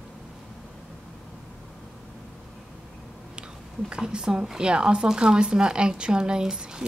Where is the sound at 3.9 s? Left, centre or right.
Centre.